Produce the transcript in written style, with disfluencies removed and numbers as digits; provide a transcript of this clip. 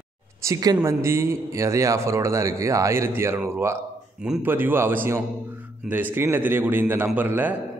Chicken மந்தி அதே ஆஃபரோடு தான் இருக்குது, 1200 ரூவா. முன்பதிவு அவசியம். இந்த ஸ்க்ரீனில் தெரியக்கூடிய இந்த நம்பரில்.